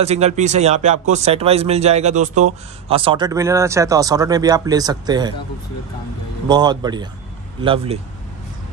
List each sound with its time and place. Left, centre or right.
0.0 s speech: centre
6.4 s speech: centre